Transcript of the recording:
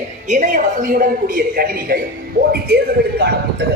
இணைய வசதியுடன் கூடிய கணினிகள், போட்டித் தேர்வுகளுக்கான புத்தகங்கள்.